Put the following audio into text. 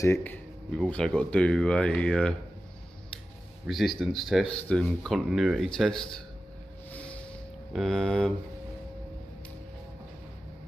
We've also got to do a resistance test and continuity test.